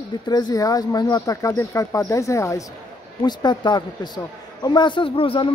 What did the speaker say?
de R$ 13, mas no atacado ele cai para R$ 10. Um espetáculo, pessoal. Como essas blusas no